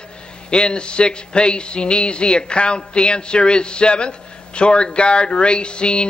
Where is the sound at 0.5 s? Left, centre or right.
Left.